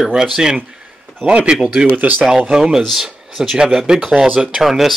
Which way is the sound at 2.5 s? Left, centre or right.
Centre.